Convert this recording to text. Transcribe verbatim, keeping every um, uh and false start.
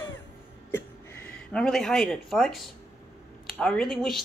And I really hate it, folks. I really wish